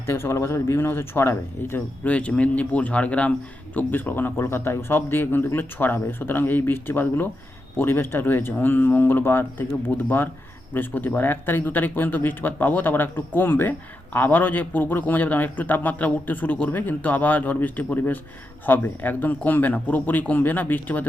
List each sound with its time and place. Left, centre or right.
0.0 s speech: left
2.0 s speech: centre